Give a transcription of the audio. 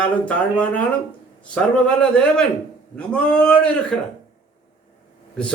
தாழ்வானாலும் சர்வ வல்ல தேவன் நம்மோடு இருக்கிறார்.